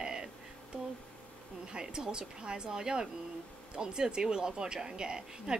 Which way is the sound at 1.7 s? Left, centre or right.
Centre.